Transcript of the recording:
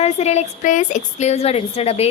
Serial express exclusive instant update.